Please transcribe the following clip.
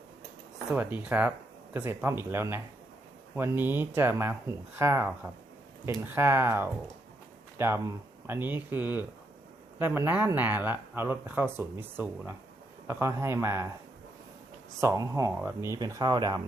สวัสดีครับ เกษตรต้อมอีกแล้วนะ วันนี้จะมาหุงข้าวครับ เป็นข้าว ดำอันนี้คือ ได้มานานนานละ เอารถไปเข้าศูนย์มิตซูเนาะแล้วก็ให้มา2ห่อแบบนี้เป็นข้าวดำ